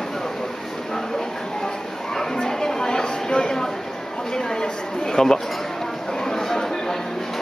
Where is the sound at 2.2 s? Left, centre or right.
Centre.